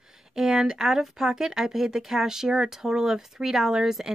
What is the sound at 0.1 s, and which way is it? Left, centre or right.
Speech, centre.